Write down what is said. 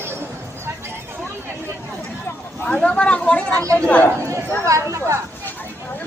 அதோ பாரு, அங்க உடைக்கிறாங்க.